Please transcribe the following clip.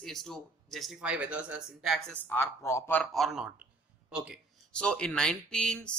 Is to justify whether the syntaxes are proper or not. Okay, so in 19